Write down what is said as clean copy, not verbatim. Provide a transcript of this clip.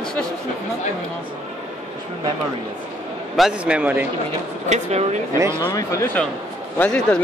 Ich bin Memory jetzt. Was ist Memory? Du kennst Memory nicht? Nicht? Memory von Litauen. Was ist das?